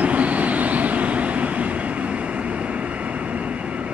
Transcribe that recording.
(no speech)